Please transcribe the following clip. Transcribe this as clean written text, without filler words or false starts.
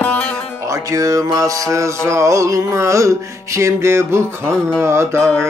Acımasız olma şimdi bu kadar.